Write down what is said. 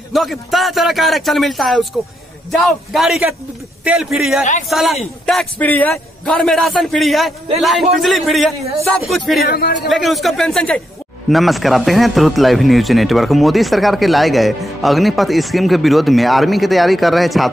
नौकरी तरह तरह का आरक्षण मिलता है उसको। जाओ गाड़ी का तेल फ्री है, साला टैक्स फ्री है, घर में राशन फ्री है, लाइन बिजली फ्री है, सब कुछ फ्री है, लेकिन उसको पेंशन चाहिए। नमस्कार, आप देख रहे हैं truth live news network. Modi सरकार के लाए गए अग्निपथ स्कीम के विरोध में आर्मी की तैयारी कर रहे छात्र।